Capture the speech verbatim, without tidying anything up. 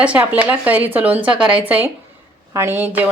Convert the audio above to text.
असे आपल्याला कैरीचं लोणचं करायचं आहे आणि जेवण.